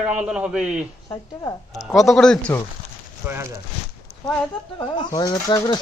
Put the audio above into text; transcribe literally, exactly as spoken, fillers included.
টাকা মতন হবে। ষাট টাকা। কত করে দিচ্ছ? ছয় হাজার। ছয় হাজার টাকা। ছয় হাজার টাকা করে।